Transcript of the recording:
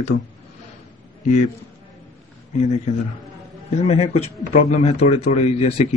तो ये देखें ज़रा, इसमें है कुछ प्रॉब्लम है थोड़े थोड़े, जैसे कि।